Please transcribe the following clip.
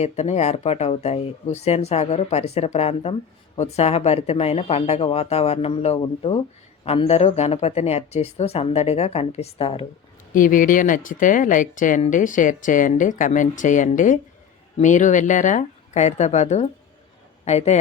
ఎత్తున ఏర్పాటు అవుతాయి. హుస్సేన్ సాగర్ పరిసర ప్రాంతం ఉత్సాహభరితమైన పండగ వాతావరణంలో ఉంటూ అందరూ గణపతిని అర్చిస్తూ సందడిగా కనిపిస్తారు. ఈ వీడియో నచ్చితే లైక్ చేయండి, షేర్ చేయండి, కమెంట్ చేయండి. మీరు వెళ్ళారా ఖైరతాబాదు? అయితే?